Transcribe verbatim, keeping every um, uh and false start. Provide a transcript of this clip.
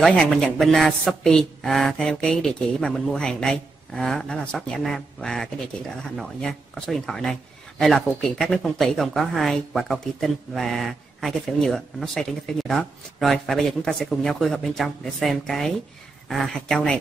Gói hàng mình nhận bên uh, Shopee à, theo cái địa chỉ mà mình mua hàng đây. À, đó là shop Nhã Nam và cái địa chỉ là ở Hà Nội nha, có số điện thoại này. Đây là phụ kiện cát nước phong thủy gồm có hai quả cầu thủy tinh và hai cái phễu nhựa, nó xoay trên cái phễu nhựa đó. Rồi và bây giờ chúng ta sẽ cùng nhau khui hộp bên trong để xem cái à, hạt châu này.